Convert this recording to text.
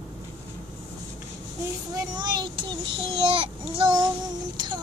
We've been waiting here long time.